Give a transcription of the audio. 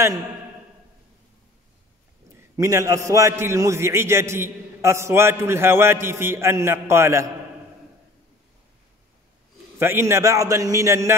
من الأصوات المزعجة أصوات الهواتف النقالة، فإن بعضا من الناس.